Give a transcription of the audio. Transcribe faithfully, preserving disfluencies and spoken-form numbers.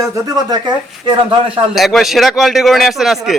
যদি বা দেখে এরকম ধরনের শাল। একবার সেরা কোয়ালিটি করে নিয়ে আসছেন আজকে।